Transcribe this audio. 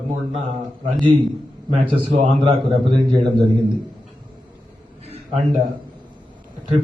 13న రంజీ మ్యాచెస్లో ఆంధ్రాకు రిప్రజెంట్ చేయడం జరిగింది. అండ్.